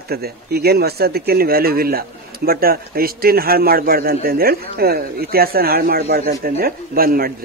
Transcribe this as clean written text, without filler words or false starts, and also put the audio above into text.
ಆಗ್ತದೆ. ಈಗೇನು ಹೊಸದಕ್ಕೇನು ವ್ಯಾಲ್ಯೂ ಇಲ್ಲ. ಬಟ್ ಹಿಸ್ಟ್ರಿನ ಹಾಳು ಮಾಡಬಾರ್ದು ಅಂತಂದೇಳಿ, ಇತಿಹಾಸನ ಹಾಳು ಮಾಡಬಾರ್ದು ಅಂತಂದೇಳಿ ಬಂದ್ ಮಾಡಿದ್ರು.